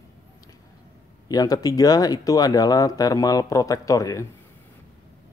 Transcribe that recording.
Yang ketiga itu adalah thermal protector ya.